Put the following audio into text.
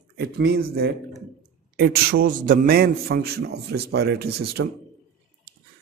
It means that it shows the main function of respiratory system.